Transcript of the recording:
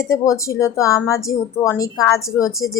যেতে বলছিল, তো আমার যেহেতু অনেক কাজ রয়েছে।